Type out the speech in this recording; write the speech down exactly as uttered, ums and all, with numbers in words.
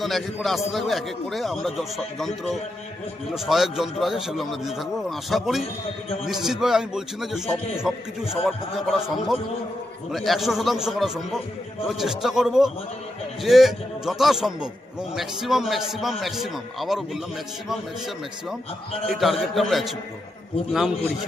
এক এক করে আসতে থাকবে, এক এক করে আমরা য- যন্ত্র যেগুলো সহায়ক যন্ত্র আছে সেগুলো আমরা দিতে থাকবো। এবং আশা করি নিশ্চিতভাবে, আমি বলছি না যে সব সব কিছু সবার পক্ষে করা সম্ভব, মানে একশো শতাংশ করা সম্ভব, তবে চেষ্টা করব যে যথাসম্ভব এবং maximum maximum maximum, আবারও বললাম maximum maximum maximum এই টার্গেটটা আমরা অ্যাচিভ করবো। নাম পরিচয়।